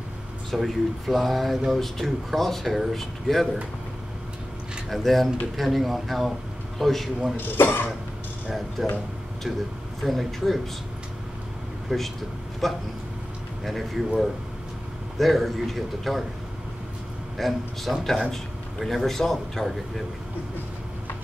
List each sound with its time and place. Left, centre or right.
0.5 s speech: centre
4.8 s speech: centre
7.3 s speech: left
8.8 s speech: centre
10.0 s speech: centre
11.9 s speech: centre
12.6 s a sound: centre
13.7 s speech: centre
15.1 s speech: centre
17.4 s a man's voice: centre